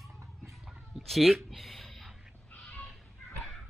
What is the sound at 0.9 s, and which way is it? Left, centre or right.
Cat, centre.